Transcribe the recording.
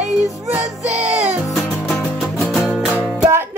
Resist. Right.